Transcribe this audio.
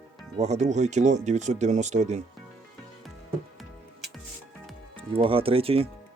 Вага другої кіло 991. І вага третьої.